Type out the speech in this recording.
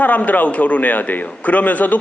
사람들하고 결혼해야 돼요. 그러면서도.